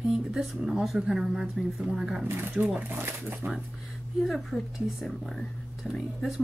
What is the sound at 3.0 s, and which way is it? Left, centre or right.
Speech, right.